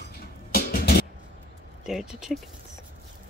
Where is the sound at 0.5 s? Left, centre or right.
Left.